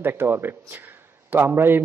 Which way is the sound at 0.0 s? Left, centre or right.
Right.